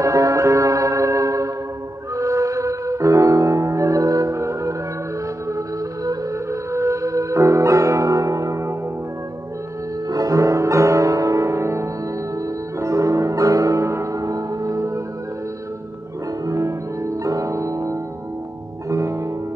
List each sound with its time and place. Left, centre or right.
0.0 s music: right
6.0 s music: right
10.0 s music: right
16.4 s music: right